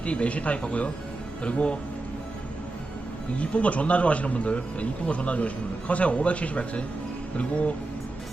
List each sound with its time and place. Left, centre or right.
0.0 s speech: left
3.3 s speech: left